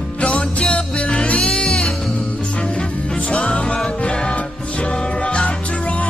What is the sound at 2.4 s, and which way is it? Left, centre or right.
Music, left.